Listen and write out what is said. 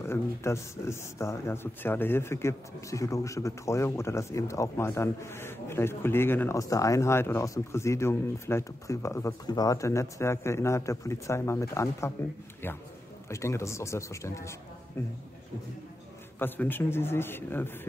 Dass es da ja soziale Hilfe gibt, psychologische Betreuung oder dass eben auch mal dann vielleicht Kolleginnen aus der Einheit oder aus dem Präsidium vielleicht über private Netzwerke innerhalb der Polizei mal mit anpacken? Ja, ich denke, das ist auch selbstverständlich. Was wünschen Sie sich für